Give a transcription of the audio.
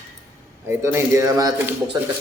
Ay, ito na, hindi na naman natin ito buksan kasi.